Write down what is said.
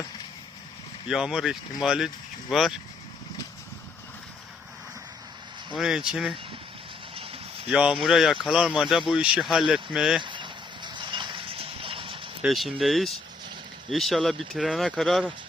Yağmur ihtimali var. Onun için yağmura yakalanmadan bu işi halletmeye peşindeyiz. İnşallah bitirene kadar.